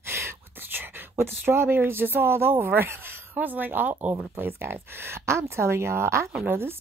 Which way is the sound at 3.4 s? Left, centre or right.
Right.